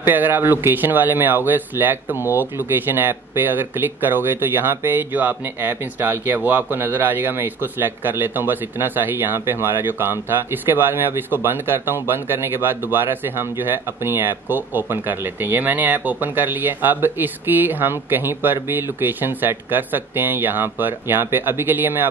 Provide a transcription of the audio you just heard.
पे अगर आप लोकेशन वाले में आओगे, select mock location app पे अगर क्लिक करोगे तो यहाँ पे जो आपने ऐप इंस्टॉल किया वो आपको नजर आ जाएगा। मैं इसको सिलेक्ट कर लेता हूँ, बस इतना सा ही यहाँ पे हमारा जो काम था। इसके बाद मैं अब इसको बंद करता हूँ। बंद करने के बाद दोबारा से हम जो है अपनी ऐप को ओपन कर लेते हैं। ये मैंने ऐप ओपन कर ली है। अब इसकी हम कहीं पर भी लोकेशन सेट कर सकते हैं। यहाँ पे अभी के लिए मैं।